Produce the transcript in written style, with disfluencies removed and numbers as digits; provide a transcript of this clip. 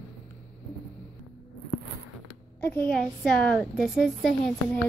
Okay guys, so this is the hand sanitizer.